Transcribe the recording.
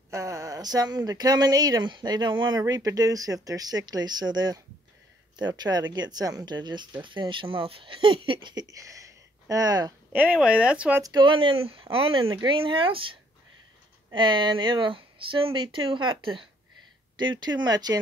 Something to come and eat them. They don't want to reproduce if they're sickly, so they'll try to get something to just to finish them off. Anyway, that's what's going on in the greenhouse, and it'll soon be too hot to do too much in.